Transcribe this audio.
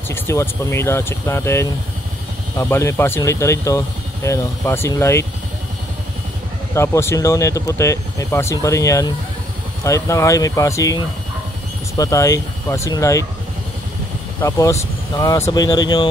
60 watts pamila. Check natin. Bali may passing light na rin to. Ayan o, passing light. Tapos yung low nito puti, may passing pa rin yan. Kahit naka-high may passing. Is patay, passing light. Tapos nakasabay na rin yung